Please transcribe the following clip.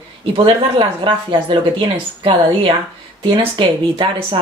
Y poder dar las gracias de lo que tienes cada día, tienes que evitar esa